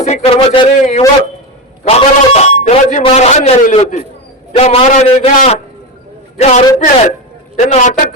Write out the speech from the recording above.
कर्मचारी युवक कामाला होता, त्याला जी मारहाण झालेली होती, त्या मारहाणीच्या जे आरोपी आहेत त्यांना अटक.